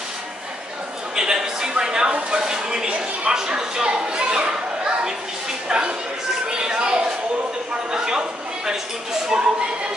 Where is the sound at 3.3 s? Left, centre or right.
Centre.